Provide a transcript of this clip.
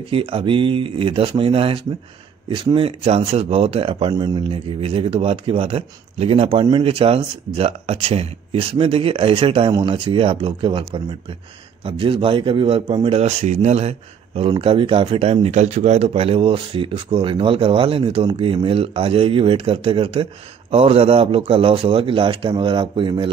कि अभी ये 10 महीना है, इसमें चांसेस बहुत हैं अपॉइंटमेंट मिलने की। वीज़े की तो बात की बात है, लेकिन अपॉइंटमेंट के चांस अच्छे हैं। इसमें देखिए ऐसे टाइम होना चाहिए आप लोग के वर्क परमिट पे। अब जिस भाई का भी वर्क परमिट अगर सीजनल है और उनका भी काफ़ी टाइम निकल चुका है तो पहले वो उसको रिन्यूअल करवा लें, नहीं तो उनकी ईमेल आ जाएगी वेट करते करते और ज़्यादा आप लोग का लॉस होगा कि लास्ट टाइम अगर आपको ईमेल।